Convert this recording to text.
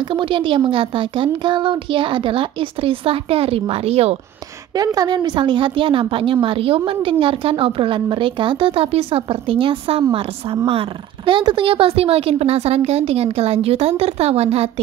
Kemudian dia mengatakan kalau dia adalah istri sah dari Mario. Dan kalian bisa lihat ya, nampaknya Mario mendengarkan obrolan mereka tetapi sepertinya samar-samar. Dan tentunya pasti makin penasaran kan dengan kelanjutan Tertawan Hati.